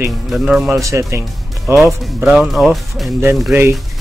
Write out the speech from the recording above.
The normal setting, off, brown off, and then gray.